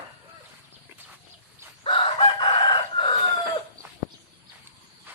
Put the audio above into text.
(no speech)